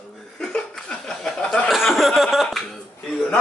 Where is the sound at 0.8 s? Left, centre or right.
Centre.